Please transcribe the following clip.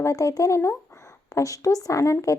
తర్వాత అయితే నేను ఫస్ట్ స్నానానికి.